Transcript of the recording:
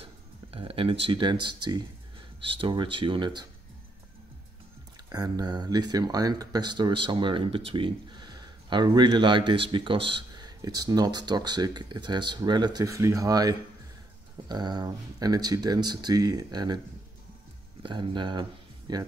energy density storage unit. And lithium ion capacitor is somewhere in between. I really like this because it's not toxic. It has relatively high energy density, and